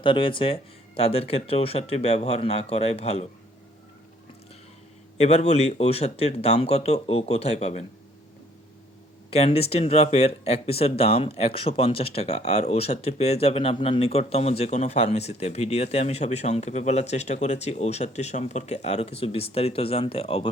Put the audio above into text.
রয়েছে তাদের ক্ষেত্রে ঔষধটি ব্যবহার না করাই ভালো। এবার বলি ঔষধটির দাম কত ও কোথায় পাবেন। ক্যান্ডিস্টিন ড্রপের এক পিসের দাম 150 টাকা, আর ঔষধটি পেয়ে যাবেন আপনার নিকটতম যে কোনো ফার্মেসিতে। ভিডিওতে আমি সবই সংক্ষেপে বলার চেষ্টা করেছি। ঔষধটি সম্পর্কে আরও কিছু বিস্তারিত জানতে অবশ্যই।